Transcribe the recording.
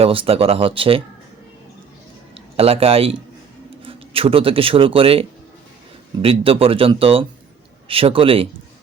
ব্যবস্থা করা হচ্ছে। এলাকায় ছোট থেকে শুরু করে বৃদ্ধ পর্যন্ত সকলেই।